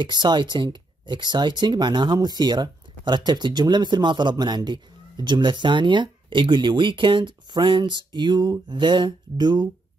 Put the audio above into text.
Exciting، exciting معناها مثيرة. رتبت الجملة مثل ما طلب من عندي. الجملة الثانية يقول لي weekend، friends، you، the، do.